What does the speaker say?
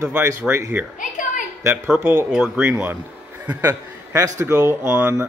Device right here, that purple or green one, has to go on